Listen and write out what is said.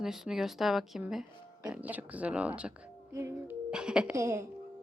Üstünü göster bakayım bir. Bence çok güzel olacak.